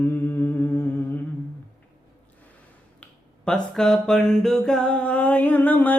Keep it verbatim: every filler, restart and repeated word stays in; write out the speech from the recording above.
పస్కా పండుగ ఆయన.